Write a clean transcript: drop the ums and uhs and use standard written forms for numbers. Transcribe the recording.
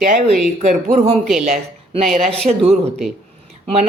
त्यावेळी कर्पूर होम केल्यास नैराश्य दूर होते. मना.